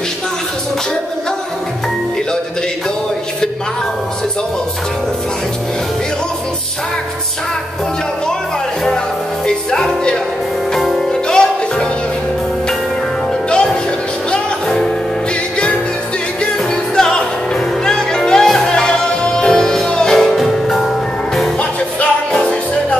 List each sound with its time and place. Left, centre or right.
9.7 s music: centre
10.7 s music: centre
11.1 s music: centre
16.7 s music: centre
22.3 s music: centre